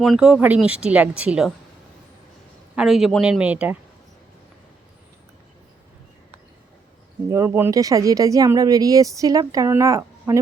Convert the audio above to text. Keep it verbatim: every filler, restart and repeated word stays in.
বোনকেও ভারী মিষ্টি লাগছিল। আর ওই যে বোনের মেয়েটা, ওর বোনকে সাজিয়ে টাজিয়ে আমরা বেরিয়ে এসেছিলাম, কেননা মানে।